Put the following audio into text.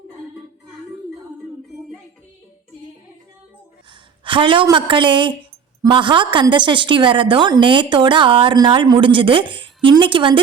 Hello மக்களே, மகா கந்தசஷ்டி விரதம் நேத்தோட 6 நாள் முடிஞ்சுது. இன்னைக்கு வந்து